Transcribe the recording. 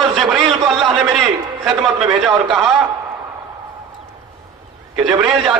जिब्रील को अल्लाह ने मेरी खिदमत में भेजा और कहा कि जिब्रील जा।